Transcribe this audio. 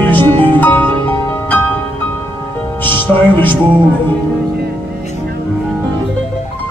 De mim está em Lisboa.